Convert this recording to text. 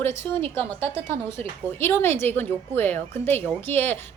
추우니까 뭐 따뜻한 옷을 입고 이러면 이제 이건 욕구예요. 근데 여기에